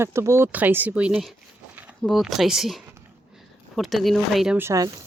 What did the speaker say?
শাক তো বহুত খাইছি বইনে, বহুত খাইছি, প্রতিদিনও খাইলাম শাক।